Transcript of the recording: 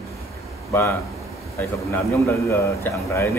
បាទហើយស្រុកកំណើតខ្ញុំនៅចាក់អង្រែ។